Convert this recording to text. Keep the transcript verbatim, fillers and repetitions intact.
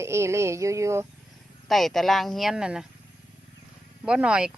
เอเล่อยู่อยู่ ใต้ตารางเฮียนนั่นนะ บ่หน่อย